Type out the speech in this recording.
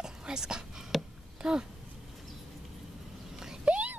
Let's go. Go. Hey,